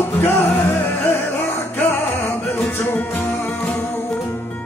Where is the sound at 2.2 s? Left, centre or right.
Left.